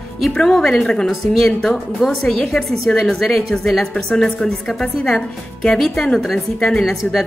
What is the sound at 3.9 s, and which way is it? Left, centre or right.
A woman's voice, centre.